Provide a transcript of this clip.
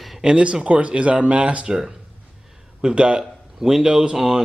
And this, of course, is our master. We've got windows on